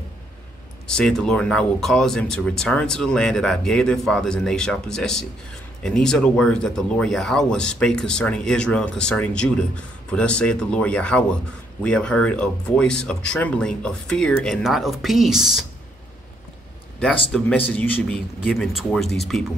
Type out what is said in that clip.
Saith the Lord, and I will cause them to return to the land that I gave their fathers, and they shall possess it. And these are the words that the Lord Yahweh spake concerning Israel and concerning Judah. For thus saith the Lord Yahweh, we have heard a voice of trembling, of fear, and not of peace. That's the message you should be giving towards these people.